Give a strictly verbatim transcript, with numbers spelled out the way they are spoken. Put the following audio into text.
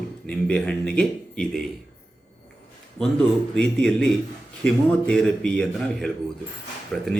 ನಿಂಬೆಹಣ್ಣಿಗೆ ಇದೆ. ಒಂದು ರೀತಿಯಲ್ಲಿ ಖಿಮೋಥೆರಪಿ ಅಂತ ನಾವು ಹೇಳ್ಬೋದು. ಪ್ರತಿನಿತ್ಯ.